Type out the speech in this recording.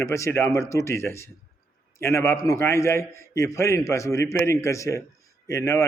પછી ડામર તૂટી જાય છે. એના બાપનું કાંઈ જાય, એ ફરીને પાછું રિપેરિંગ કરશે, એ નવા.